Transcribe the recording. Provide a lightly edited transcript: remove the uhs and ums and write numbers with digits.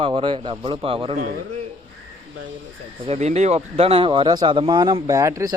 Double power ഉണ്ട്. പക്ഷേ ഇതിന്റെ ഇതാണ് ഓരോ ശതമാനം ബാറ്ററി.